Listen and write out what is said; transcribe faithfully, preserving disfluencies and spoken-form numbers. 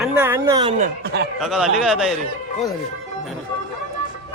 अण्णा अण्णा अण्णा. काका, झाली का तयारी? हो, झाली.